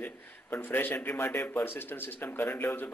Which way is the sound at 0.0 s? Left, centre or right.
Left.